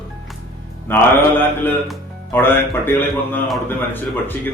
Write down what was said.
നാഗാലാൻഡില് അവിടെ പട്ടികളെ കൊന്ന് അവിടുത്തെ മനുഷ്യർ ഭക്ഷിക്കുന്ന.